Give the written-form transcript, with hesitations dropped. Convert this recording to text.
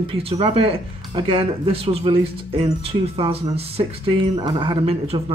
Peter Rabbit. Again, this was released in 2016 and it had a mintage of